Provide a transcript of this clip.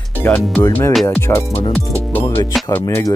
Yani bölme veya çarpmanın toplama ve çıkarmaya göre.